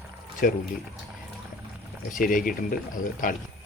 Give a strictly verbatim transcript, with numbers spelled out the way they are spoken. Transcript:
ചെറുള്ളി ശരിയാക്കിയിട്ടുണ്ട്. അത് താളിക്കും.